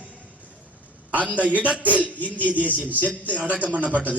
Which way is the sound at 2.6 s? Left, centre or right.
Right.